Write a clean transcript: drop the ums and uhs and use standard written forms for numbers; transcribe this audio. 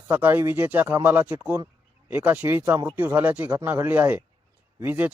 सकाळी विजेच्या खांबाला चिटकून एका शेळीचा मृत्यू झाल्याची घटना घडली आहे. विजेच्या.